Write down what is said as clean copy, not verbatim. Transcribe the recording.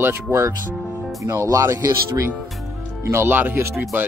Electric Works. You know, a lot of history. You know, a lot of history, but